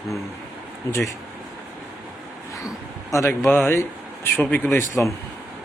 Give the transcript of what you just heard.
জি। আরেক ভাই শফিকুল ইসলাম।